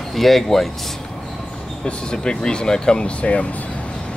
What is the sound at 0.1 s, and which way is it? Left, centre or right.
Speech, centre.